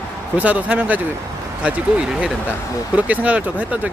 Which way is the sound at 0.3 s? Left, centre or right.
Right.